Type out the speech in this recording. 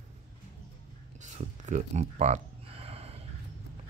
Shoot keempat.